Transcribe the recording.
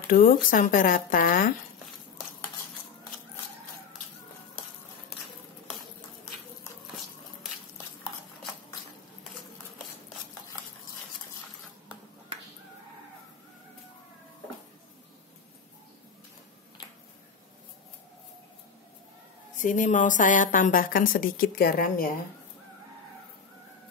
Aduk sampai rata. Sini mau saya tambahkan sedikit garam ya.